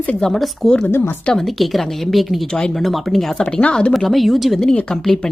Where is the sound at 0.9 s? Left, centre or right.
Left.